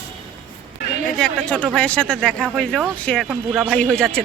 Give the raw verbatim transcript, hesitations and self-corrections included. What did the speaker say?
এই যে একটা ছোট ভাইয়ের সাথে দেখা হইলো, সে এখন বুড়া ভাই হয়ে যাচ্ছে।